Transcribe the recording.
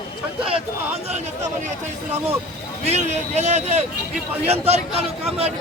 పెద్ద ఎత్తున ఆందోళన చేస్తామని హెచ్చరిస్తున్నాము. మీరు ఏదైతే ఈ 15 తారీఖు నాడు కామారెడ్డి.